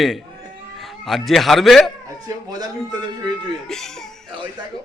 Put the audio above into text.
আর যে হারবে আর সে মজা লুটতেছে শুয়ে শুয়ে। ওই দেখো।